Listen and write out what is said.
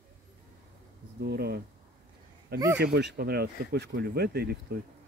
Здорово. А где тебе больше понравилось? В какой школе? В этой или в той?